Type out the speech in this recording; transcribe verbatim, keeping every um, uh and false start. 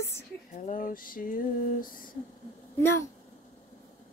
Hello, shoes. No.